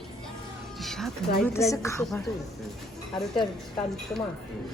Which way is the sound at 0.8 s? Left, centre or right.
Centre.